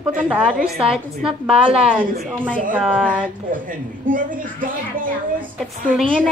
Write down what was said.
Put on the other side, it's not balanced. Oh my God. Or Henry. Whoever this dodgeballer is, It's leaning.